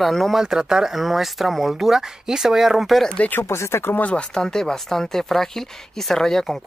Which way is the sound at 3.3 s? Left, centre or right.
Left.